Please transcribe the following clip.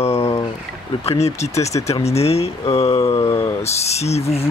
Le premier petit test est terminé. Si vous